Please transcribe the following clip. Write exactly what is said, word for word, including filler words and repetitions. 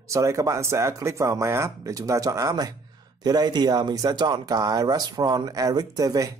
Sau đây các bạn sẽ click vào My App để chúng ta chọn app này. Thì ở đây thì à, mình sẽ chọn cái Response Eric tê vê.